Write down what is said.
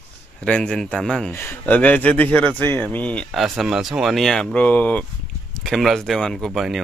रेन्जेन Tamang. Guys, यतिखेर चाहिँ हामी आसाममा छौँ अनि यहाँ हाम्रो खेमराज देवानको बहिनी।